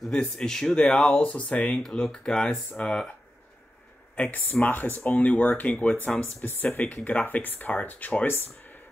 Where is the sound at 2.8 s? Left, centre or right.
Left.